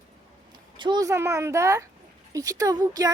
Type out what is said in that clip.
Çoğu zaman da iki tavuk yan